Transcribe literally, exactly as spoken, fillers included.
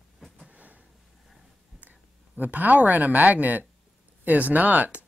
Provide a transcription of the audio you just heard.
The power in a magnet is not